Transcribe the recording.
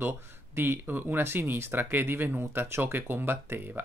Di una sinistra che è divenuta ciò che combatteva.